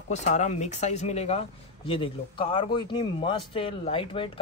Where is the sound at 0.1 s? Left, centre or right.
Left.